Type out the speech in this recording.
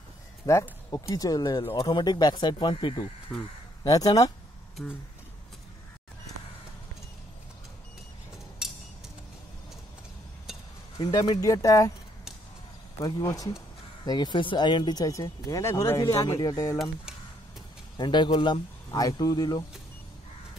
দেখ ও কি চলে এলো, automatic back side point P2। দেখাচ্ছে না? ইন্টারমিডিয়েটটা কি করছি দেখ, FS INT চাইছে, ইন্টারমিডিয়েটে এলাম, এন্টার করলাম, I2 দিল।